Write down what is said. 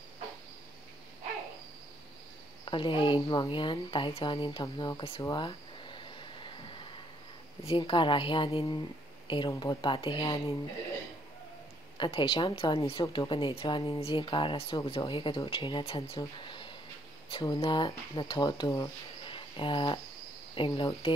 Awle hei inhmuh ang hian tah hi chuanin thawmhnaw ka su a, zingkarah hianin eirawng bawl pah te hianin a theih hram chuan insuk tur ka neih chuanin zingkara suk zawh hi ka duh thin a, chhan chu chhuna hnathawh tur englo te.